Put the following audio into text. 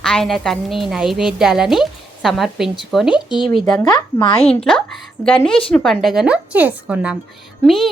ఆయనకు అన్ని నైవేద్యాలని సమర్పించుకొని ఈ విధంగా మా ఇంట్లో గణేషుని పండుగను చేసుకున్నాం. మీ.